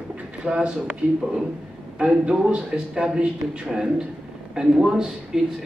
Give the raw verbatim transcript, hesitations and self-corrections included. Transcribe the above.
Class of people, and those establish the trend, and once it's